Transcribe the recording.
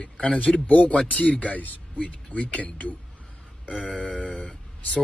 Kana zviri bho kwatiri, guys, we can do. So.